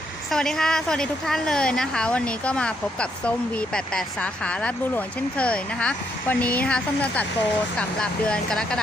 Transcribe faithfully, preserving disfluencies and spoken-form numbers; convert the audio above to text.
สวัสดีค่ะ สวัสดีทุกท่านเลยนะคะ วันนี้ก็มาพบกับส้ม วี แปดสิบแปด สาขาลาดบัวหลวงเช่นเคยนะคะ วันนี้นะคะส้มจะจัดโปรสำหรับเดือนกรกฎา